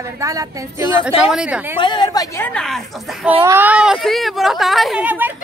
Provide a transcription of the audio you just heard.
Verdad, la atención está bonita. Puede ver ballenas. O sea. Oh, sí, pero está ahí.